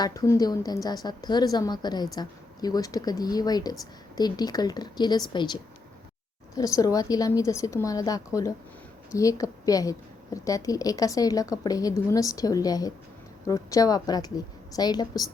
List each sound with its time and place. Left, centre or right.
0.0 s a woman's voice: centre